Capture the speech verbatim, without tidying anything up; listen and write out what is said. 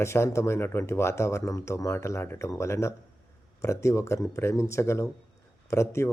ప్రశాంతమైనటువంటి వాతావరణంతో మాట్లాడటం వలన ప్రతి ఒక్కరిని ప్రేమించగలవు. ప్రతి.